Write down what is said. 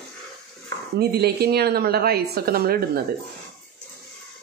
ഇനി ഇതിലേക്ക് തന്നെയാണ് നമ്മളുടെ റൈസൊക്കെ നമ്മൾ ഇടുന്നത്.